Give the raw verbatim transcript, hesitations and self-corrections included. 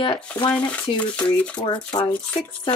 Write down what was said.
One, two, three, four, five, six, seven.